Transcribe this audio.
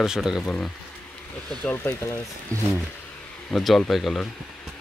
1100 টাকা পড়বে। একটা জলপাই কালার আছে। জলপাই কালার।